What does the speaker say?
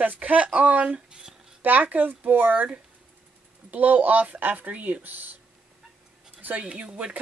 Says cut on back of board, blow off after use. So you would